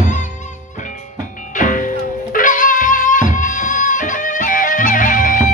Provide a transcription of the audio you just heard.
(no speech)